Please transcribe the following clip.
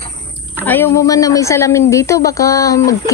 Ayaw mo man na may salamin dito, baka mag.